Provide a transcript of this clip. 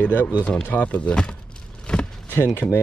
That was on top of the 10 Commandments.